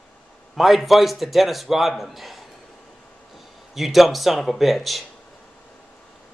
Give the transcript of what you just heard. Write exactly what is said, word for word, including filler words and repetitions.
My advice to Dennis Rodman, you dumb son of a bitch.